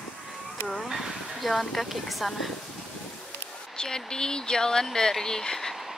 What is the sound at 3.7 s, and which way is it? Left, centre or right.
Speech, centre.